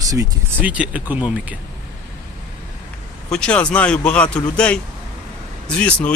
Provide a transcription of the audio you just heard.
Світі економіки. Хоча знаю багато людей, звісно,